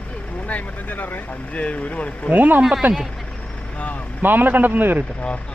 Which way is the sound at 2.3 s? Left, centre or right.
Right.